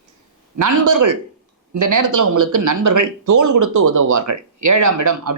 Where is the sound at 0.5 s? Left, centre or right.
Right.